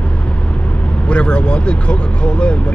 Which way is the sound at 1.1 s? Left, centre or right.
Left.